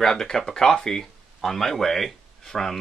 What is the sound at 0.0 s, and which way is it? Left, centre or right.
Speech, centre.